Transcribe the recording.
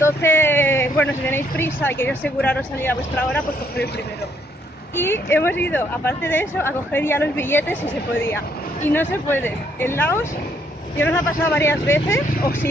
Entonces, bueno, si tenéis prisa y queréis aseguraros salir a vuestra hora, pues coger el primero. Y hemos ido, aparte de eso, a coger ya los billetes si se podía. Y no se puede. En Laos ya nos ha pasado varias veces, o si.